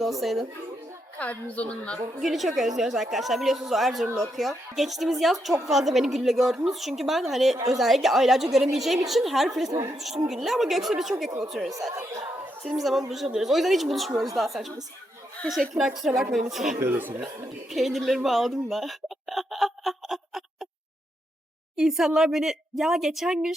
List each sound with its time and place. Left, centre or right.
0.0 s speech: centre
1.5 s a woman's voice: centre
2.2 s speech: centre
9.6 s a woman's voice: right
10.2 s speech: centre
11.7 s speech: right
12.8 s speech: centre
15.8 s speech: centre
16.8 s speech: right
17.7 s speech: centre
21.8 s speech: centre